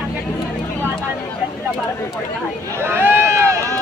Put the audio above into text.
Diwata, nandiyan sila para suportahan.